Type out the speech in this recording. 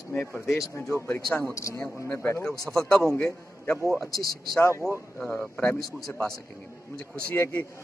में, प्रदेश में जो परीक्षाएं होती हैं उनमें बैठकर वो सफल तब होंगे जब वो अच्छी शिक्षा वो प्राइमरी स्कूल से पा सकेंगे। मुझे खुशी है कि।